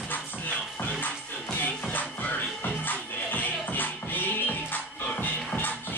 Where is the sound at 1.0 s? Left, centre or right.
Left.